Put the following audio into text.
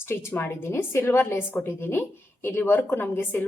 Stitch ಮಾಡಿದ್ದೀನಿ. Silver lace ಕೊಟ್ಟಿದ್ದೀನಿ. ಇಲ್ಲಿ ವರ್ಕ್ ನಮಗೆ ಸಿಲ್ವರ್.